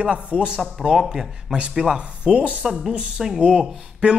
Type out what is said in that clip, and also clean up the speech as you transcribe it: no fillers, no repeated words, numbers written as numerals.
Pela força própria, mas pela força do Senhor, pelo